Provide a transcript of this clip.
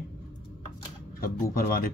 सब ऊपर वाले।